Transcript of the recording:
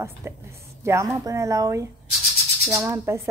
Pasteles. Ya vamos a poner la olla y vamos a empezar.